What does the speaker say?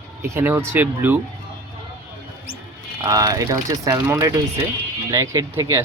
এখানে হচ্ছে ব্লু, এটা হচ্ছে স্যালমন রেড হয়েছে, ব্ল্যাক হেড থেকে।